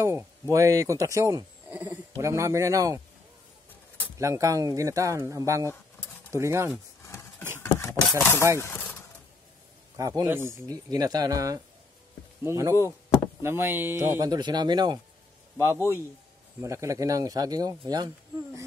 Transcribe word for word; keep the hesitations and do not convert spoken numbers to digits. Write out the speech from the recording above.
Buhay kontraksyon. Ulam namin ano, langkang ginataan, ang bangot tulingan. Napakasarap to guys. Kahapon ginataan na munggo na may ito, pantulis namin oh. Baboy. Malaki-laki ng saging oh. Ayan.